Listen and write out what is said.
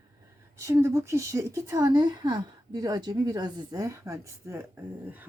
Şimdi bu kişi iki tane, biri Acemi, biri Azize. Belki size.